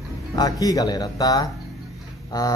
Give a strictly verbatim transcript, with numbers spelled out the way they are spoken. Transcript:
Aqui, galera, tá a